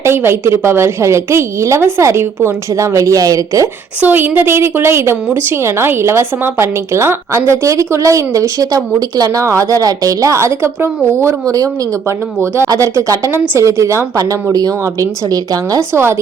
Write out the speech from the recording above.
அட்டை வைத்திருப்பவர்களுக்கு இலவச அறிவிப்பு ஒன்று தான் வெளியாயிருக்கு. ஸோ இந்த தேதிக்குள்ளே இதை முடிச்சிங்கன்னா இலவசமாக பண்ணிக்கலாம். அந்த தேதிக்குள்ளே இந்த விஷயத்த முடிக்கலன்னா ஆதார் அட்டையில் அதுக்கப்புறம் ஒவ்வொரு முறையும் நீங்கள் பண்ணும்போது அதற்கு கட்டணம் செலுத்தி தான் பண்ண முடியும் அப்படின்னு சொல்லியிருக்காங்க. ஸோ அது